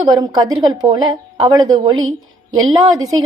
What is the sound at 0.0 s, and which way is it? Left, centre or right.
A woman's voice, centre.